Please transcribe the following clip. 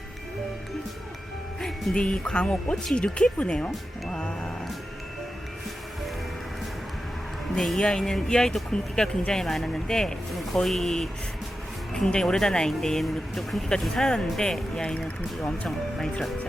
근데 이 광호 꽃이 이렇게 예쁘네요. 와. 네, 이 아이도 금기가 굉장히 많았는데 좀 거의 굉장히 오래된 아이인데 얘는 좀 금기가 좀 사라졌는데 이 아이는 금기가 엄청 많이 들었죠.